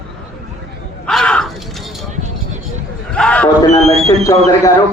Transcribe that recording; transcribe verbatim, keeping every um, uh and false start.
పోతిన లక్ష్మీ చౌదరి గారు.